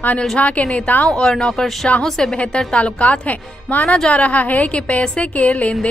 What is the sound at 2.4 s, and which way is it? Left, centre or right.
A woman's voice, left.